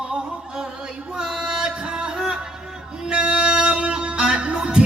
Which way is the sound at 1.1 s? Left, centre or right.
Right.